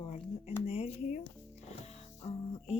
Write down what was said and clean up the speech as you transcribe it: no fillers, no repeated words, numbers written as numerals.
Енергію. І